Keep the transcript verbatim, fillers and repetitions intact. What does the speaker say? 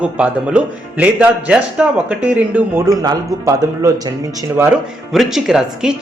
పాదములు లేదా జ్యేష్ఠ ఒకటి రెండు మూడు నాలుగు పాదములో జన్మించిన వారు వృశ్చిక రాశికి.